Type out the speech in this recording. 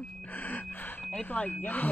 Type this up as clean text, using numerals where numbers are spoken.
It's like, give me.